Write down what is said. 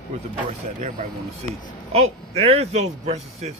Where's the breasts at? Everybody want to see. Oh, there's those breasts.